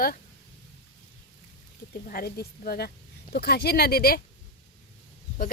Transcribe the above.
किती भारी दिसत बघा. तू खाशील ना दिदे? बघा.